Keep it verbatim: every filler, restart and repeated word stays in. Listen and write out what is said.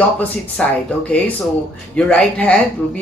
Opposite side, okay? So your right hand will be